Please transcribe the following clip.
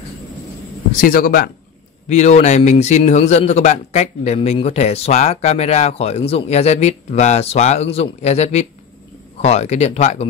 Xin chào các bạn. Video này mình xin hướng dẫn cho các bạn cách để mình có thể xóa camera khỏi ứng dụng EZVIZ và xóa ứng dụng EZVIZ khỏi cái điện thoại của mình.